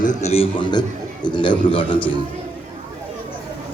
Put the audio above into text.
നൽകിക്കൊണ്ട് ഇതിന്റെ ഉദ്ഘാടനം ചെയ്യുന്നു.